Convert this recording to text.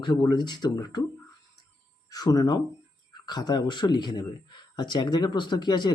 মুখে বলে দিচ্ছি, তোমরা একটু শুনে নাও, খাতায় অবশ্যই লিখে নেবে। আচ্ছা, এক জায়গায় প্রশ্ন কী আছে?